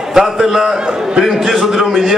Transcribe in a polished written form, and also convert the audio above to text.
Θα ήθελα πριν κλείσω την ομιλία.